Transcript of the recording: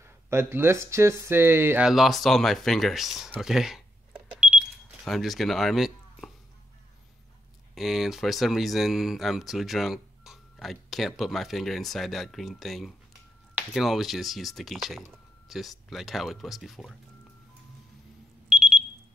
But let's just say I lost all my fingers, okay? So I'm just going to arm it. And for some reason, I'm too drunk. I can't put my finger inside that green thing. I can always just use the keychain, just like how it was before.